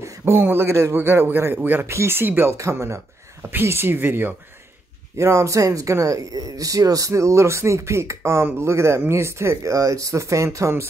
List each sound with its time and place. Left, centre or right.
0.2 s speech: right
5.1 s speech: right